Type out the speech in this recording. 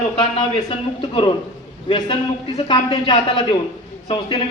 लोकांना व्यसनमुक्त करून व्यसनमुक्तीचं काम त्यांच्या हाताला देऊन संस्थेने.